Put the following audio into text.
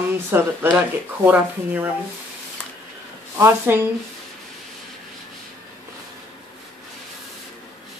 So that they don't get caught up in your icing.